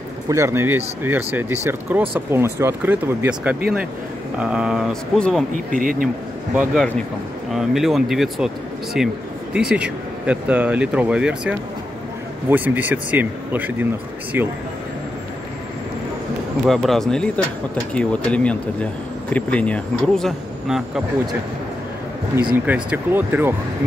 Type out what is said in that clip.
Популярная версия Desert Cross, полностью открытого, без кабины, с кузовом и передним багажником. 1 907 000. Это литровая версия. 87 лошадиных сил. V-образный литр. Вот такие вот элементы для крепления груза на капоте. Низенькое стекло, 3